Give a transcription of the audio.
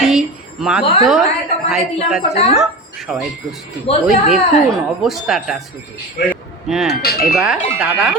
মারধর, ভাইফোঁটার জন্য সবাই প্রস্তুত। ওই দেখুন অবস্থাটা শুধু। হ্যাঁ, এবার দাদা।